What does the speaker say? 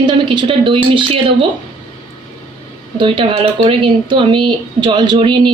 কিন্তু আমি কিছুটা দই মিশিয়ে দেবো। দইটা ভালো করে কিন্তু আমি জল ঝরিয়ে নিয়ে।